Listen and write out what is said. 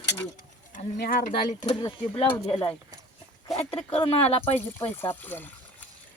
आणि मी अर्धा लिटर रतीब लावलेला आहे. काहीतरी करून आला पाहिजे पैसा आपल्याला.